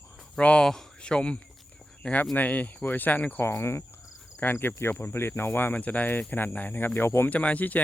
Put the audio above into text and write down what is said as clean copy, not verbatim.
รอชม นะครับในเวอร์ชั่นของ การเก็บเกี่ยวผลผลิตเนาะว่ามันจะได้ขนาดไหนนะครับ เดี๋ยวผมจะมาชี้แจง